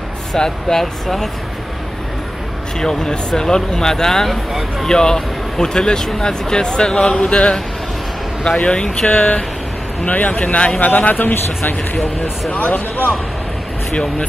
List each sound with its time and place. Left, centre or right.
0.3 s a man's voice: centre
2.8 s a man's voice: centre
8.5 s a man's voice: centre
9.1 s speech: left
10.9 s speech: left
12.4 s speech: left